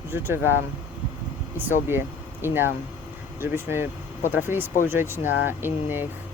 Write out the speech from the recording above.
Życzę Wam i sobie, i nam, żebyśmy potrafili spojrzeć na innych.